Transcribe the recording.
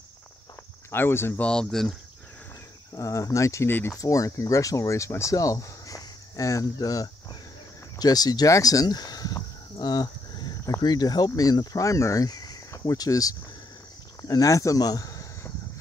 I was involved in 1984 in a congressional race myself, and Jesse Jackson agreed to help me in the primary, which is anathema.